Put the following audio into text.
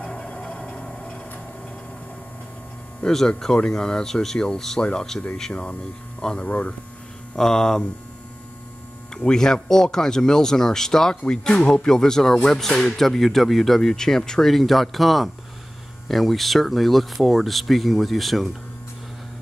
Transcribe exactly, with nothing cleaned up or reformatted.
There's a coating on that, so you see a slight oxidation on the on the rotor. Um, we have all kinds of mills in our stock. We do hope you'll visit our website at w w w dot champ trading dot com, and we certainly look forward to speaking with you soon.